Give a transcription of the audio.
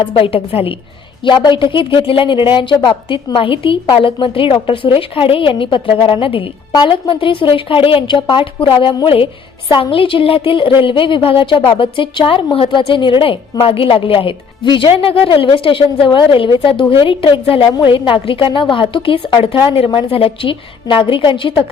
आज बैठक झाली. या बैठकीत घेतलेल्या निर्णयांच्या बाबतीत माहिती पालकमंत्री डॉक्टर सुरेश खाडे यांनी पत्रकारांना दिली. पालकमंत्री सुरेश खाडे यांच्या पाठपुराव्यामुळे सांगली जिल्ह्यातील रेल्वे विभागाच्या बाबतचे चार महत्त्वाचे निर्णय मागी लागले आहेत. विजयनगर रेल्वे स्टेशनजवळ रेल्वेचा दुहेरी ट्रेक झाल्यामुळे नागरिकांना वाहतुकीस अडथळा निर्माण झाल्याची नागरिकांची तक्रार.